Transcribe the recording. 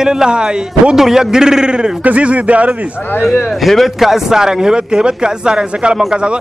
Lahay hudur ya girir kasiisi diyaaradiis hebedka isaaran, hebedka isaaran sakala mankaas.